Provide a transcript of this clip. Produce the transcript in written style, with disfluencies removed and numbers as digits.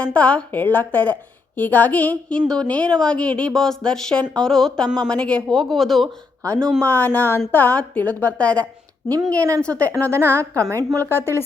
ಅಂತ ಹೇಳಲಾಗ್ತಾ ಇದೆ. ಹೀಗಾಗಿ ಇಂದು ನೇರವಾಗಿ ಡಿ ಬಾಸ್ ದರ್ಶನ್ ಅವರು ತಮ್ಮ ಮನೆಗೆ ಹೋಗುವುದು ಅನುಮಾನ ಅಂತ ತಿಳಿದು ಬರ್ತಾ ಇದೆ. ನಿಮ್ಗೇನನ್ಸುತ್ತೆ ಅನ್ನೋದನ್ನು ಕಮೆಂಟ್ ಮೂಲಕ ತಿಳಿಸಿ.